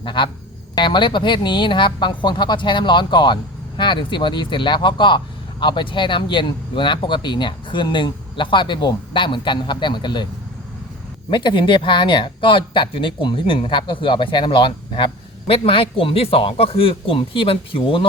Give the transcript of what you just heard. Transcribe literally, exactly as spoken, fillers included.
นะครับ แต่เมล็ดประเภทนี้นะครับ บางคนเขาก็แช่น้ำร้อนก่อน ห้าถึงสิบ นาทีเสร็จแล้วเขาก็เอาไปแช่น้ำเย็นหรือน้ำปกติเนี่ยคืนหนึ่งแล้วค่อยไปบ่มได้เหมือนกันนะครับได้เหมือนกันเลย เม็ดกระถินเทพาเนี่ยก็จัดอยู่ในกลุ่มที่หนึ่งนะครับก็คือเอาไปแช่น้ำร้อนนะครับ เม็ดไม้กลุ่มที่ สอง ก็คือกลุ่มที่มันผิว